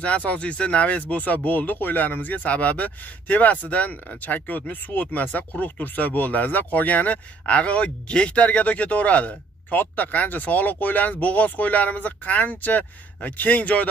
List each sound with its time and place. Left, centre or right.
0.0 s speech: left